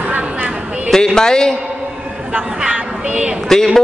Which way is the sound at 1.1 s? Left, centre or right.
Centre.